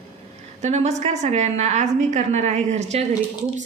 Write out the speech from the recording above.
तर नमस्कार सगळ्यांना, आज मी करणार आहे घरच्या घरी खूप.